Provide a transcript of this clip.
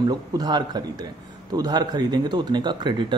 हम लोग उधार खरीद रहे हैं, तो उधार खरीदेंगे तो उतने का क्रेडिटर।